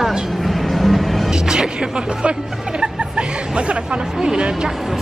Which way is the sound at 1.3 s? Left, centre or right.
Right.